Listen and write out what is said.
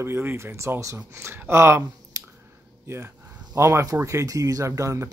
WWE events also. Yeah, all my 4K TVs I've done in the